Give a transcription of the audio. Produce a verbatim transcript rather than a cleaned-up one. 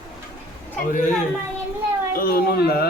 அவரு அது ஒன்றும் இல்லை.